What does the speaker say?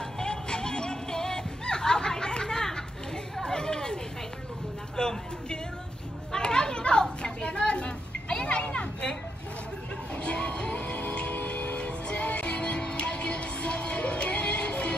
Okay na. Timer mo muna. Ayan, ito. Ganon. Ayan na, ayan na.